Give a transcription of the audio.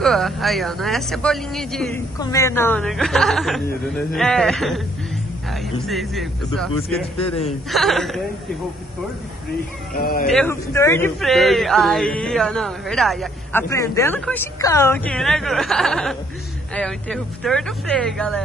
Aí, ó, não é cebolinha de comer não, né? Comida, né, gente? É. Aí, pra vocês verem, pessoal. O do Fusca é diferente. É interruptor de freio. Ah, interruptor de freio. Aí, ó, não, é verdade. Aprendendo com o Chicão aqui, né, Gu? É o interruptor do freio, galera.